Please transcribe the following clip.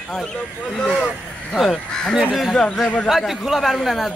আমি তুই খোলা পারবো না।